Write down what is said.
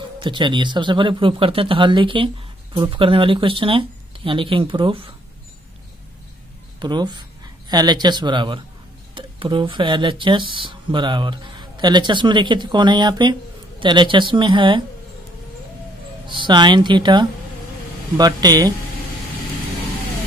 तो चलिए सबसे पहले प्रूफ करते हैं। तो हल लिखिए, प्रूफ करने वाली क्वेश्चन है, तो यहाँ लिखेंगे प्रूफ LHS बराबर, प्रूफ LHS बराबर। तो LHS में देखिए तो कौन है यहाँ पे, तो LHS में है साइन थीटा बटे।